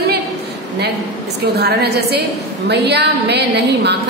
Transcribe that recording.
में। नेक्स्ट इसके उदाहरण है जैसे मैया मैं नहीं माखन।